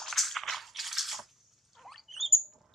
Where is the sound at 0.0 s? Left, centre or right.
Centre.